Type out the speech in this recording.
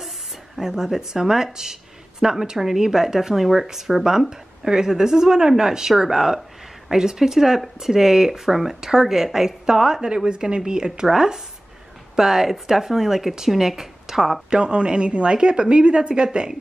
I love it so much. It's not maternity, but definitely works for a bump. Okay, so this is one I'm not sure about. I just picked it up today from Target. I thought that it was gonna be a dress, but it's definitely like a tunic top. Don't own anything like it, but maybe that's a good thing.